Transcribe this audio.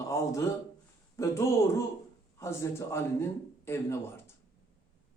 Aldı ve doğru Hazreti Ali'nin evine vardı.